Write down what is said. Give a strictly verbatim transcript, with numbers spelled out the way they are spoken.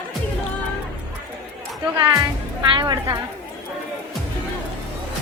तो काय पाय वडता.